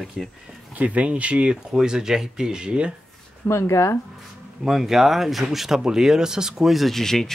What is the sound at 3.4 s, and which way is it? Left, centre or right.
Speech, left.